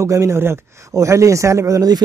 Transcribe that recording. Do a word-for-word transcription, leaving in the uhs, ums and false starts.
Hogaaminaya horyaalka oo waxay leeyihiin sagaal dhibcood nadiif.